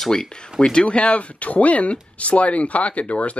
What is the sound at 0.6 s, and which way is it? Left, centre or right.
Speech, left.